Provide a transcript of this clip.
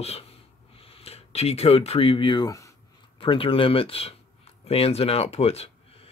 G-code preview, printer limits, fans and outputs.